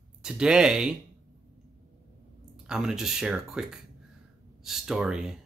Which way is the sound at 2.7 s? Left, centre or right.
Centre.